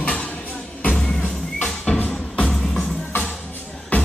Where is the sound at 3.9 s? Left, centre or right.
Left.